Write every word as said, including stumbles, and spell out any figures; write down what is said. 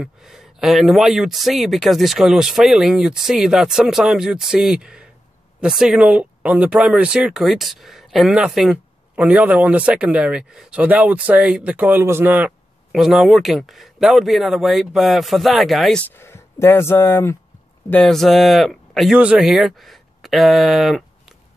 And why you'd see, because this coil was failing, you'd see that sometimes you'd see the signal on the primary circuit and nothing on the other, on the secondary. So that would say the coil was not was not working. That would be another way. But for that, guys, there's um there's a, a user here, uh,